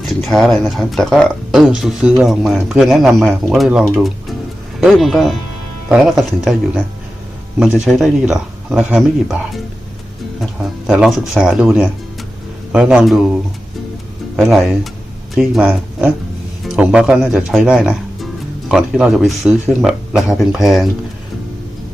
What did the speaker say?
สินค้าอะไรนะครับ แต่ก็ซื้อลองมาเพื่อนแนะนำมา ผมก็เลยลองดู เอ้ยมันก็ตอนแรกก็ตัดสินใจอยู่นะ มันจะใช้ได้ดีเหรอ ราคาไม่กี่บาทนะครับ แต่ลองศึกษาดูเนี่ย แล้วลองดูหลายๆที่มาเอ๊ะผมว่าก็น่าจะใช้ได้นะ ก่อนที่เราจะไปซื้อเครื่องแบบราคาแพงๆ